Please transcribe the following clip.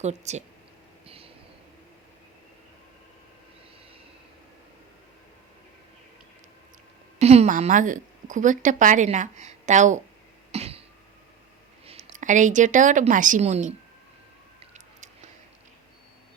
করছে। মামা খুব একটা পারে না তাও। আর এই যেটা ওর মাসিমণি।